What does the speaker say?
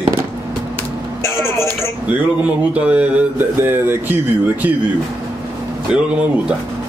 Le digo lo que me gusta de Kiviu, de Kiviu. Le digo lo que me gusta.